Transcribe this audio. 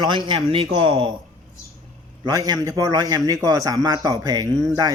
100 แอมป์นี่ก็100 แอมป์เฉพาะ100 แอมป์นี่ก็สามารถต่อแผงได้